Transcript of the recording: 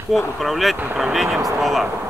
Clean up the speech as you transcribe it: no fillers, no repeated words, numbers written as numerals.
Легко управлять направлением ствола.